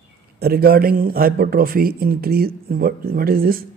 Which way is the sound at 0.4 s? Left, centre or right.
Right.